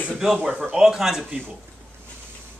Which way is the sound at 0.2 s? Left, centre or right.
Centre.